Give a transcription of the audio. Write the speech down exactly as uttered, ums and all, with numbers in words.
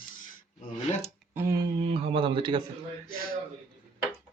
না? হুম, হ্যাঁ, মাঝামাঝি ঠিক আছে।